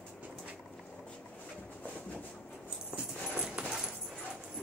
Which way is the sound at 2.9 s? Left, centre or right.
Centre.